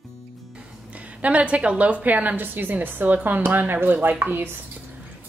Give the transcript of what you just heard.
Now I'm going to take a loaf pan. I'm just using the silicone one. I really like these.